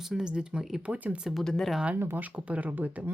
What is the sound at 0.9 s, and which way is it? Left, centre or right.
Speech, right.